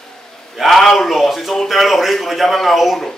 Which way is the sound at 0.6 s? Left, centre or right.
Centre.